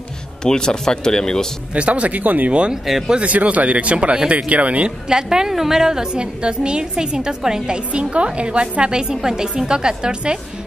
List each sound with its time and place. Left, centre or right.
0.4 s speech: centre
1.7 s speech: right
5.0 s a woman's voice: centre